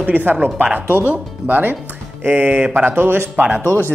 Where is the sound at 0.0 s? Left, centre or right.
Right.